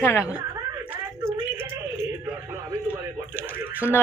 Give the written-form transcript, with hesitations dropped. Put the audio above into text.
এখানে রাখো। সন্ধ্যা।